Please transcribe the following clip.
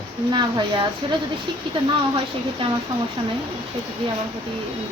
না ভাইয়া, ছেলে যদি শিক্ষিত নাও হয় সেক্ষেত্রে আমার সমস্যা নেই। সে যদি আমার প্রতি